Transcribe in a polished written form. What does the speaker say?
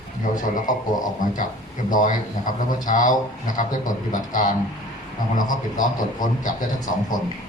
เยาวชนและครอบครัวออกหมายจับเรียบร้อยนะครับ และเมื่อเช้านะครับได้เปิดปฏิบัติการนำกำลังเข้าปิดล้อมตรวจค้นจับได้ทั้งสองคน